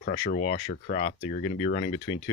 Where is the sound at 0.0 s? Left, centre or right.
Left.